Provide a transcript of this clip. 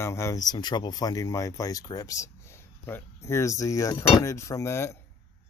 I'm having some trouble finding my vice grips. But here's the carnage from that.